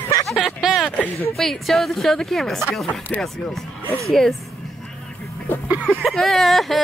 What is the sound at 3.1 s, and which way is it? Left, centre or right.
Speech, left.